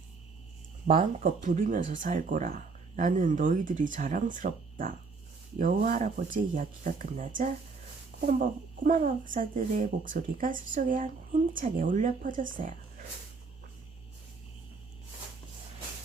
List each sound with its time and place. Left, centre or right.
0.9 s speech: right